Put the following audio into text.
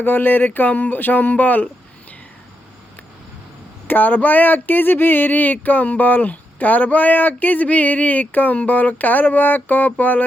পাগলের সম্বল। কারবা কিসবিরি কম্বল, কারবা কিসবিরি কম্বল, কারবা কপাল।